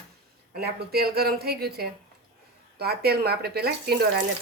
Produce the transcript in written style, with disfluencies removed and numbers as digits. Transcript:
અને આપણું તેલ ગરમ થઈ ગયું છે, તો આ તેલમાં આપણે પહેલાં ટિંડોરાને.